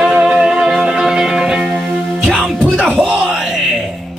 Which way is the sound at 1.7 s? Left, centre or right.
Centre.